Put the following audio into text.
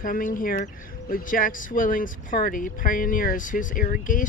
Coming here with Jack Swilling's party, pioneers whose irrigation.